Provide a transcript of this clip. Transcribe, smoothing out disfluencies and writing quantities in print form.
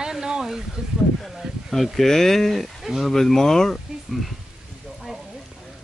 I know, he just left the light. Okay, a little bit more.